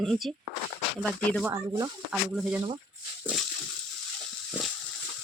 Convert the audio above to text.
নিয়েছি। এবার দিয়ে দেবো আলুগুলো, আলুগুলো ভেজে নেবো।